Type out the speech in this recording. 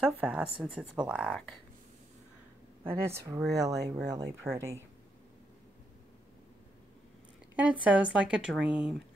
So fast since it's black, but it's really, really pretty. And it sews like a dream.